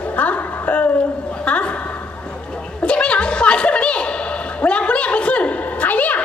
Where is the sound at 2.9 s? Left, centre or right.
Left.